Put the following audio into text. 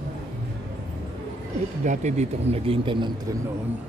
Ito dati dito ako naghihintay ng tren noon.